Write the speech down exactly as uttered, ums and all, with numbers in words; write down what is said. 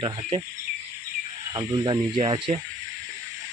হাতে আব্দুলদা নিজে আছে।